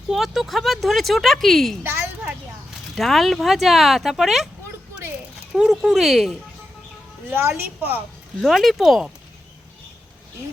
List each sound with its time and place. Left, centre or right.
0.1 s speech: centre
1.8 s a sound: right
2.9 s speech: centre
5.5 s speech: centre
7.3 s a woman's voice: right
8.4 s speech: centre